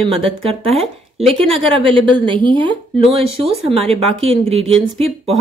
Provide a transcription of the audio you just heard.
मदद करता है। लेकिन अगर अवेलेबल नहीं है, नो इश्यूज, हमारे बाकी इंग्रेडिएंट्स भी बहुत।